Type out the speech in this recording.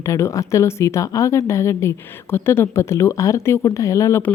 అంటాడు. అంతలో సీత, ఆగండి ఆగండి, కొత్త దంపతులు హారతి ఇవ్వకుండా ఎలా లోపలికి